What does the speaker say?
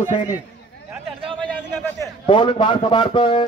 Saini. Bowling बाहर सवार पे।